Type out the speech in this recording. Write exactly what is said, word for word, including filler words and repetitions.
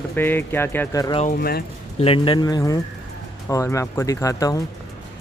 पे क्या क्या कर रहा हूँ मैं, लंदन में हूँ और मैं आपको दिखाता हूँ।